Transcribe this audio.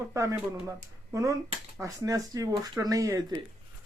फक्त आम्ही बनवणार. म्हणून हसण्याची गोष्ट नाही आहे ते.